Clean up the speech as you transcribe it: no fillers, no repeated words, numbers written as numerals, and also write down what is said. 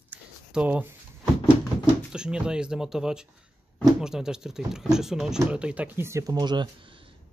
To się nie da jej zdemontować. Można też tutaj trochę przesunąć, ale to i tak nic nie pomoże.